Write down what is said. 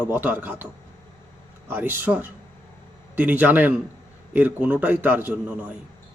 মানবতার ঘাতক। আর ঈশ্বর, তিনি জানেন এর কোনোটাই তার জন্য নয়।